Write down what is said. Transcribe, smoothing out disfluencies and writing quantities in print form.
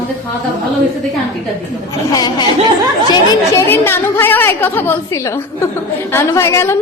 খাওয়া দাওয়া ভালো হয়েছে দেখে আন্টিটা দিল। হ্যাঁ হ্যাঁ, সেদিন সেদিন নানু ভাইও এক কথা বলছিল, নানু ভাই গেল।